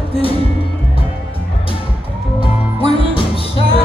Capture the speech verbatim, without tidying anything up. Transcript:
When